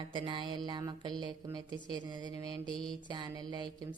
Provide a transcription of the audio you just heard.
പ്രാർത്ഥന എല്ലാ മക്കളിലേക്കും എത്തിച്ചേരുന്നതിനു വേണ്ടി ഈ ചാനൽ ലൈക്കും.